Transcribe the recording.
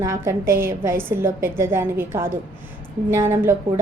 నాకంటే వయసులో పెద్దదానివి కాదు, జ్ఞానంలో కూడా.